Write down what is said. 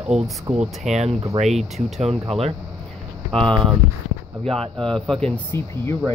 Old school tan gray two-tone color. I've got a fucking CPU right.